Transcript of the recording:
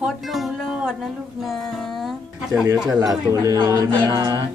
พจน์รุ่งโรจน์นะลูกนะ จะเหลียวฉลาดตัวเร็วนะ